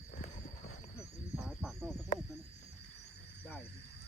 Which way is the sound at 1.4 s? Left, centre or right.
Centre.